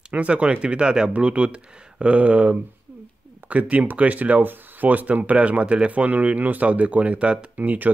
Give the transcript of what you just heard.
Însă conectivitatea Bluetooth, cât timp căștile au fost în preajma telefonului, nu s-au deconectat niciodată.